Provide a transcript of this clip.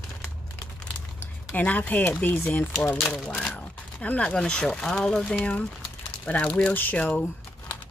And I've had these in for a little while. I'm not going to show all of them, but I will show.